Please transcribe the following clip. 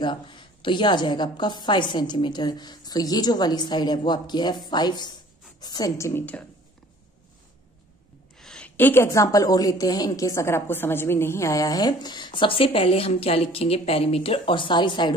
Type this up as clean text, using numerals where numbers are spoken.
तो ये आ जाएगा आपका 5 सेंटीमीटर। सो ये जो वाली साइड है वो आपकी है 5 सेंटीमीटर। एक एग्जाम्पल और लेते हैं इनकेस अगर आपको समझ में नहीं आया है। सबसे पहले हम क्या लिखेंगे, पेरीमीटर, और सारी साइड।